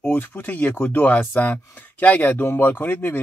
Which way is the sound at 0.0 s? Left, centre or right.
Left.